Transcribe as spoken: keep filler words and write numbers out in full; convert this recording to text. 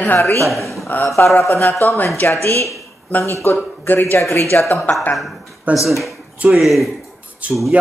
Hari uh, para penatua menjadi mengikut gereja-gereja tempatan. 但是最主要。